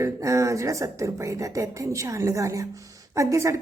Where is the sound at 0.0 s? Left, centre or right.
Right.